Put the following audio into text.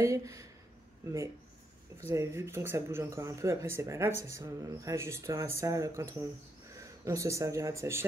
Mais vous avez vu que donc ça bouge encore un peu. Après, c'est pas grave, ça rajustera ça quand on se servira de sa chaise.